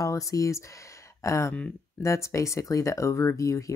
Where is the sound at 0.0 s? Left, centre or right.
Left.